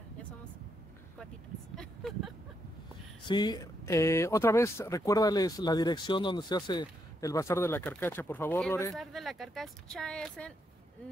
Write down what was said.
Ya somos cuatitas. Sí, otra vez recuérdales la dirección donde se hace el Bazar de la Carcacha, por favor, Lore. El Bazar de la Carcacha es en